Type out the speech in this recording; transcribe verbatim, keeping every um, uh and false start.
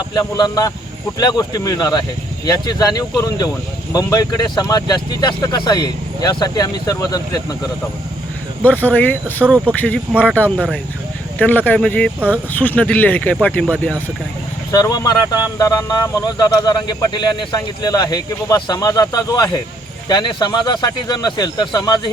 आपल्या मुलांना कुठल्या गोष्टी मिळणार आहेत याची जाणीव करून देऊन मुंबईकडे समाज जास्तीत जास्त कसा येईल यासाठी आम्ही सर्वजण प्रयत्न करत आहोत. बरं सर, हे सर्व पक्षाचे मराठा आमदार आहेत, त्यांना काय म्हणजे अ, सूचना दिली आहे काय, पाठिंबा द्या असं काय? सर्व मराठा आमदारांना मनोजदादा जरांगे पाटील यांनी सांगितलेलं आहे की बाबा, समाजाचा जो आहे त्याने समाजासाठी जर नसेल तर समाज.